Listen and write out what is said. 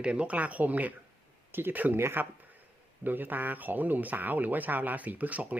เดือนมกราคมเนี่ย ที่จะถึงเนี่ยครับ ดวงชะตาของหนุ่มสาวหรือว่าชาวราศีพฤษภ